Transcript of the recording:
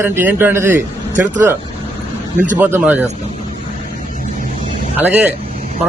అంటే ఏంటో అనేది చరిత్ర నిలిచిపోద్దాం మనం చేస్తాం. అలాగే.